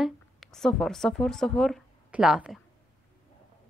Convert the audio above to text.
0003.